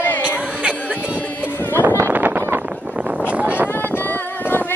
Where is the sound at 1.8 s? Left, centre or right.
Right.